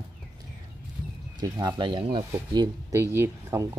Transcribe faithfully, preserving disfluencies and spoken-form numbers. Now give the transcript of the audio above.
Trường hợp là vẫn là phục zin, ti zin, không có.